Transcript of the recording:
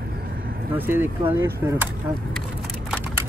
No sé de cuál es, pero.